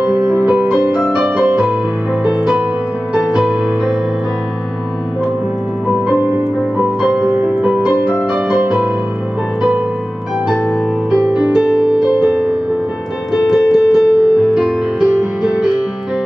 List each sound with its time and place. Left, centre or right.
0.0 s music: centre
5.9 s music: centre
11.1 s music: centre